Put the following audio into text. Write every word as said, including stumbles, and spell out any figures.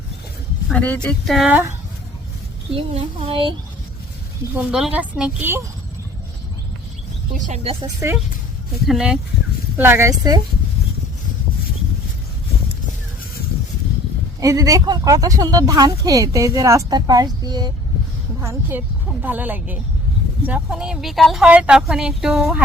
আর এই যে একটা কি মনে হয় ধুন্দল গাছ নাকি, পুঁইশাক গাছ আছে এখানে লাগাইছে। এই যে দেখুন কত সুন্দর ধান ক্ষেত, এই যে রাস্তার পাশ দিয়ে ধান ক্ষেত, খুব ভালো লাগে। যখনই বিকাল হয় তখনই একটু।